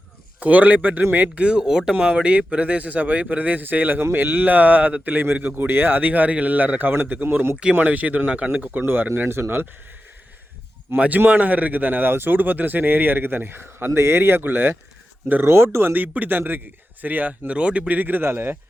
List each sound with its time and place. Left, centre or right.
0.3 s speech: right
1.4 s speech: centre
8.8 s speech: right
10.9 s speech: right